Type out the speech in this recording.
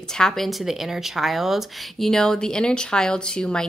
Tap into the inner child. You know, the inner child too might